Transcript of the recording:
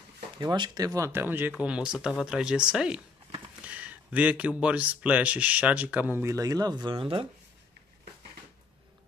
Eu acho que teve até um dia que a moça tava atrás disso aí. Veio aqui o Body Splash chá de camomila e lavanda.